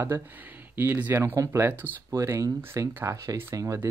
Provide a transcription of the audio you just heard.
E eles vieram completos, porém sem caixa e sem o adesivo.